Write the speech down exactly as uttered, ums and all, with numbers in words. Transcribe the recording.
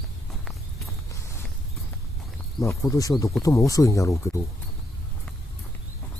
まあ今年はどことも遅いんやろうけど。